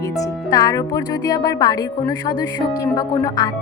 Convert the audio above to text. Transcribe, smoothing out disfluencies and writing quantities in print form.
গেছি। তার ওপর যদি আবার বাড়ির কোনো সদস্য কিংবা কোনো